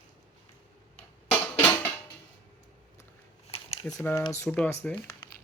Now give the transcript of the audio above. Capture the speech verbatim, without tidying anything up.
এছাড়া ছোটো আছে।